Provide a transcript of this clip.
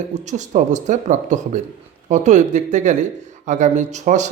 উচ্চস্থ অবস্থায় প্রাপ্ত হবেন। অতএব দেখতে গেলে আগামী 6